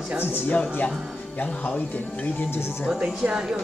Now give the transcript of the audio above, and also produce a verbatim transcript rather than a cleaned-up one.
自己要养养好一点，有一天就是这样。我等一下又。